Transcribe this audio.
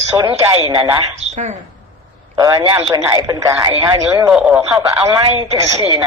สนใจน่ะนะ ค่ะ เพราะว่ายามเพิ่นให้เพิ่นก็ให้เฮาอยู่ มันบ่ออกเฮาก็เอาใหม่จังซี่น